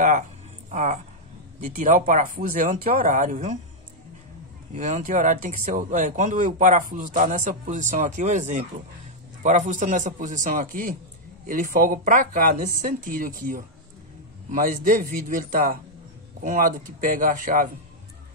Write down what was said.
De tirar o parafuso é anti-horário, viu? E é anti-horário tem que ser... Quando o parafuso está nessa posição aqui, um exemplo. O parafuso está nessa posição aqui, ele folga pra cá, nesse sentido aqui, ó. Mas devido ele tá com o lado que pega a chave.